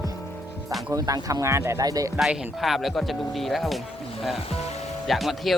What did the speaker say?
ต่างคนต่างทำงานแต่ได้เห็นภาพแล้วก็จะดูดีแล้วครับผม อยากมาเที่ยว